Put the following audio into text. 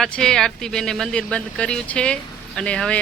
છે આરતીબેને મંદિર બંધ કર્યું છે અને હવે.